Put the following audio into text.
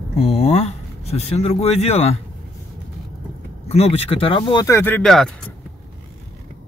О, совсем другое дело. Кнопочка-то работает, ребят.